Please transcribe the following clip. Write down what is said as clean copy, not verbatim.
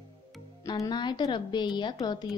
നന്നായിട്ട് റബ്ബ് ചെയ്യുക ക്ലോത്ത്.